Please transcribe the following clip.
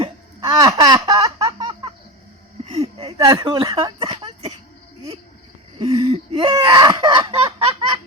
Ei ta thu lam cha chi. Yeah.